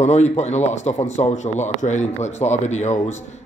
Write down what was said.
I know you're putting a lot of stuff on social, a lot of training clips, a lot of videos.